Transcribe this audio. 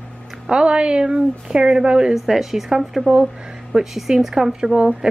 All I am caring about is that she's comfortable, which she seems comfortable.